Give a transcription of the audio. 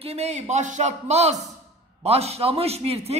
Tepkimeyi başlatmaz. Başlamış bir